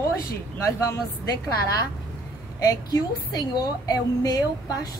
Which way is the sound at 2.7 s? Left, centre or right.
Left.